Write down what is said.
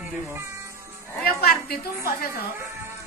Kuwi aku arep ditumpuk sesuk.